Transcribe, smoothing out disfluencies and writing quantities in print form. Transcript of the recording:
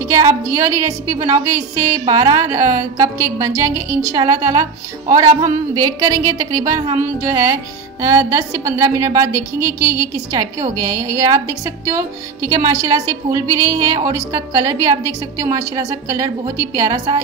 ठीक है, आप ये वाली रेसिपी बनाओगे इससे 12 कप केक बन जाएंगे इंशाअल्लाह ताला। और अब हम वेट करेंगे, तकरीबन हम जो है 10 से 15 मिनट बाद देखेंगे कि ये किस टाइप के हो गए हैं। ये आप देख सकते हो, ठीक है, माशाल्लाह से फूल भी रहे हैं और इसका कलर भी आप देख सकते हो, माशाल्लाह से कलर बहुत ही प्यारा सा।